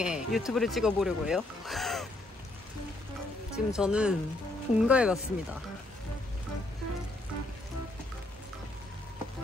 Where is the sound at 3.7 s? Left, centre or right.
Centre.